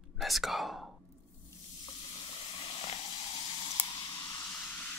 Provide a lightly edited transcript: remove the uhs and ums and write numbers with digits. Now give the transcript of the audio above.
Let's go.